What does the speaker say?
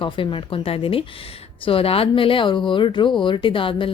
Coffee ಮಾಡ್ಕೊತಾ ಇದ್ದೀನಿ. So ಅದಾದಮೇಲೆ ಅವರು ಹೊರಟರು. ಹೊರಟಿದ್ದಾದ್ಮೇಲೆ.